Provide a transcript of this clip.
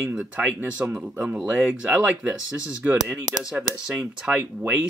The tightness on the legs. I like this. This is good. And he does have that same tight waist.